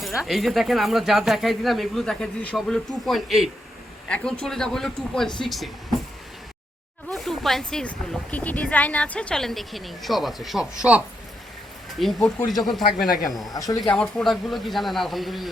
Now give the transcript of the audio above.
এই যে দেখেন, আমরা যা দেখাই দিলাম, এগুলো দেখাই দিলাম সব হলো 2.8। এখন চলে যাবো হলো 2.6-এ। 2.6 গুলো কি কি ডিজাইন আছে, চলেন দেখে নিই। সব আছে, সব সব ইম্পোর্ট করি যখন থাকবে না কেন? আসলে কি আমার প্রোডাক্টগুলো কি জানেন, আলহামদুলিল্লাহ।